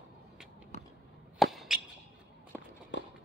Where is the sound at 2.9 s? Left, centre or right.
Left.